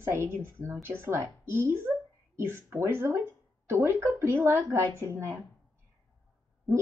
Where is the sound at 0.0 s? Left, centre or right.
Right.